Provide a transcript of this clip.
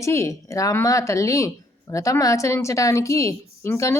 రామ్మా తల్లి, వ్రతం ఆచరించటానికి ఇంకను.